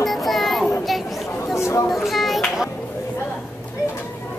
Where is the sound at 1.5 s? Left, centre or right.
Left.